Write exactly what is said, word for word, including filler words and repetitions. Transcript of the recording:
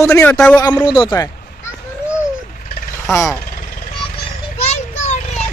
नहीं होता, वो अमरूद होता है। अमरूद। हाँ।